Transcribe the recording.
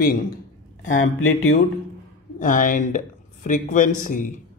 Amplitude and frequency.